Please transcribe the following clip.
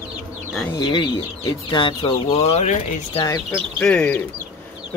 I hear you. It's time for water. It's time for food.